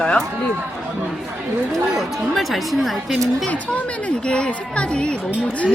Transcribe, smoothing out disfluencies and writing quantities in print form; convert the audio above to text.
립. 요거 정말 잘 쓰는 아이템인데 처음에는 이게 색깔이 너무